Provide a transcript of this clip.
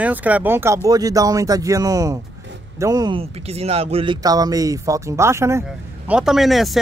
Menos, Clebão acabou de dar uma aumentadinha no... Deu um piquezinho na agulha ali que tava meio falta em baixa, né? É. Moto também não é.